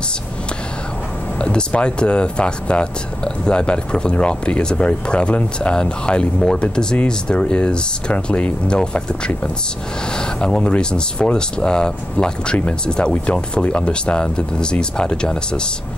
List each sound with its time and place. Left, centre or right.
1.4 s speech: left
10.1 s speech: centre